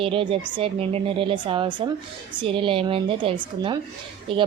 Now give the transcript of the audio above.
ఈరోజు ఎపిసోడ్ నిండు నూరేళ్ల సావాసం సీరియల్ ఏమైందో తెలుసుకుందాం. ఇక.